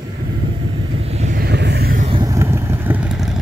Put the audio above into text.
(no speech)